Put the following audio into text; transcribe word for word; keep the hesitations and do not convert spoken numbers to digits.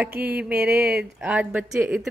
कि मेरे आज बच्चे इतने।